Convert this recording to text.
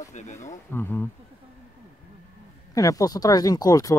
Trebuie, nu? Bine, poți să tragi din colțul.